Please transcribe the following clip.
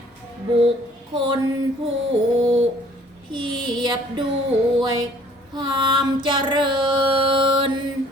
บุคคลผู้เพียบด้วยความเจริญ